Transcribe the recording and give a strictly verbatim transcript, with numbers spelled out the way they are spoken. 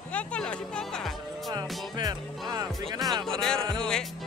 Nga pala, si Papa. Pa, October. Ah, uwi ka na. Para, ano, October, uwi.